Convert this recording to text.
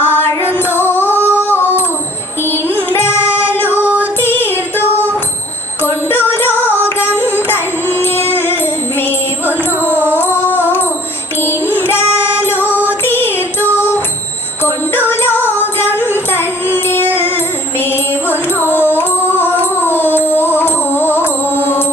വാഴുന്നു. ഇണ്ടലു തീർത്തു കൊണ്ടു ലോകം തന്നിൽ മേവുന്നു. ഇണ്ടലു തീർത്തു കൊണ്ടു ലോകം തന്നിൽ മേവുന്നു.